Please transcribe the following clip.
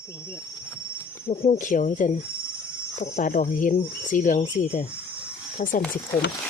ผึ้งเลือด นกยูงเขียวจ้ะนี่ ต้องปาดออกให้เห็นสีเหลืองสิจ้ะ ถ้าสั่นสิขม